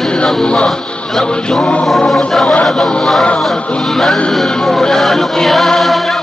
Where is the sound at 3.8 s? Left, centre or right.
Centre.